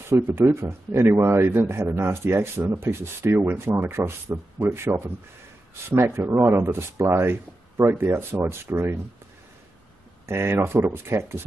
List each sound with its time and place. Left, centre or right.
0.3 s a man's voice: right
10.2 s a man's voice: right